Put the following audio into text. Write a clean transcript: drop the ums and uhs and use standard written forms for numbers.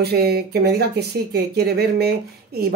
Pues que me diga que sí, que quiere verme y.